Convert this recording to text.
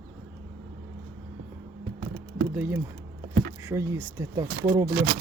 Буде їм що їсти. Так, пороблю.